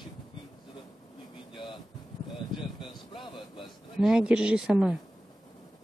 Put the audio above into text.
На, держи сама.